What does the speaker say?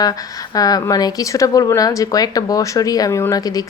মানে কিছুটা বলবো না যে কয়েকটা বছরই আমি ওনাকে।